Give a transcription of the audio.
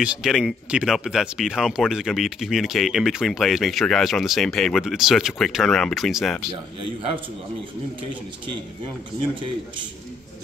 Keeping up with that speed, how important is it going to be to communicate in between plays, make sure guys are on the same page with it's such a quick turnaround between snaps? Yeah, you have to. I mean, communication is key. If you don't communicate,